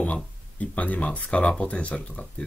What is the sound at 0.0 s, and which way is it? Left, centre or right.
Speech, left.